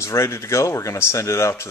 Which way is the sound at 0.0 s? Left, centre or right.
Left.